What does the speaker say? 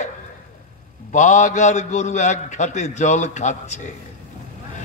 বাঘ আর গরু এক ঘাটে জল খাচ্ছে।